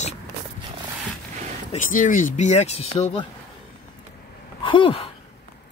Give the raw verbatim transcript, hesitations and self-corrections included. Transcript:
Exterior is B X, the silver. Whew.